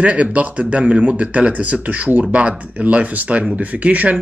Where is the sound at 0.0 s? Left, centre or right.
Right.